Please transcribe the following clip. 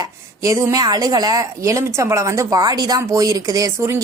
எதுவுமே அழுகலை. எலுமிச்சம்பழம் வந்து வாடி தான் போயிருக்குது, சுருங்கி.